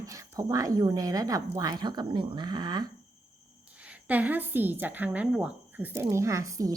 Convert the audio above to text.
เพราะว่าอยู่ในระดับ y เท่ากับ 1 นะคะ แต่ถ้า 4 จากทางด้านบวกคือเส้นนี้ค่ะ 4